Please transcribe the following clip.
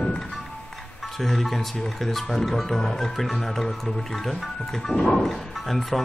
So here you can see, okay, this file got opened in Adobe Acrobat Reader. Okay, and from